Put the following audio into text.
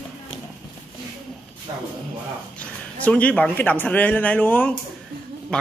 Xuống dưới bận cái đầm sa rê lên đây luôn.